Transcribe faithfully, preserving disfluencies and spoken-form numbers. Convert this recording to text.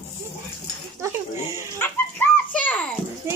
I've forgotten.